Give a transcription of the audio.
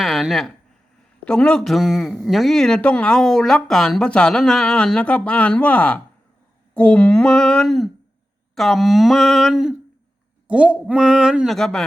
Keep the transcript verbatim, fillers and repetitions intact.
เนี่ย ต้องนึกถึงอย่างนี้นะต้องเอาหลักการภาษาล้านนาอ่านนะครับอ่านว่า กุมมาร กัมมาร กุมารนะครับ